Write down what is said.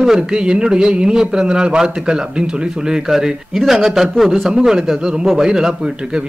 இருவருக்கு என்னுடைய இனிய பிறந்தநாள் வாழ்த்துக்கள் அப்படின்னு சொல்லியிருக்காரு. இதுதாங்க தற்போது சமூக வலைதளத்தில் ரொம்ப வைரலா போயிட்டு இருக்க.